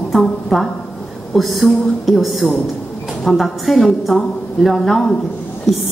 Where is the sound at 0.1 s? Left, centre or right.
Centre.